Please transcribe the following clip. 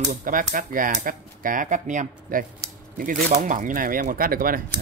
Luôn. Các bác cắt gà, cắt cá, cắt nem. Đây, những cái giấy bóng mỏng như này mà em còn cắt được các bác này.